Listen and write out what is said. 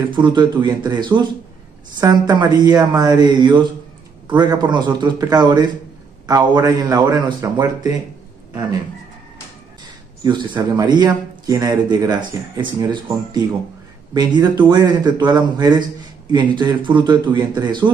El fruto de tu vientre Jesús. Santa María, Madre de Dios, ruega por nosotros pecadores, ahora y en la hora de nuestra muerte. Amén. Dios te salve María, llena eres de gracia, el Señor es contigo. Bendita tú eres entre todas las mujeres, y bendito es el fruto de tu vientre Jesús.